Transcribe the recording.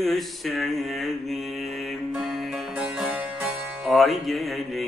Sevimli. Ay gelin.